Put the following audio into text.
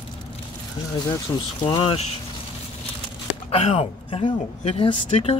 I got some squash. Ow, ow, it has stickers.